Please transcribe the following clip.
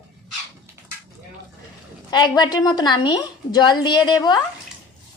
এক বাটির মতন আমি জল দিয়ে দেব।